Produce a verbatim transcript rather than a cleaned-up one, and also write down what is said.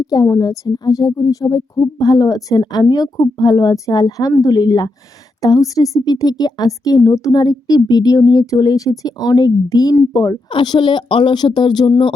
কেমন আছেন? আশা করি সবাই খুব ভালো আছেন। আমিও খুব ভালো আছি, আলহামদুলিল্লাহ। তাহুস রেসিপি থেকে আজকে নতুন আরেকটি ভিডিও নিয়ে চলে এসেছি অনেক দিন পর। আসলে অলসতার জন্য।